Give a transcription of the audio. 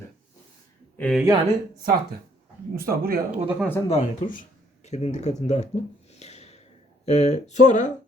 Yani sahte. Mustafa, buraya odaklanırsan daha net olur. Kedinin dikkatini dağıtma. Sonra.